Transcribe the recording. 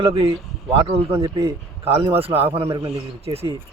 Water వదులుతుందని చెప్పి colony వాసుల ఆహ్వానం మేరకు నేను ఇచ్చేసి.